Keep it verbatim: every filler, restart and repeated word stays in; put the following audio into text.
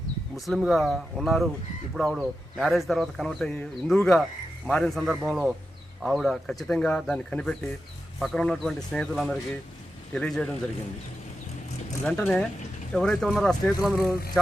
ముస్లింగా ఉన్నారు. ఇప్పుడు ఆవిడ మ్యారేజ్ తర్వాత కన్వర్ట్ అయ్యి హిందువుగా మారిన సందర్భంలో ఆవిడ ఖచ్చితంగా దాన్ని కనిపెట్టి పక్కన ఉన్నటువంటి స్నేహితులందరికీ తెలియజేయడం జరిగింది. వెంటనే ఎవరైతే ఉన్నారో ఆ స్నేహితులందరూ.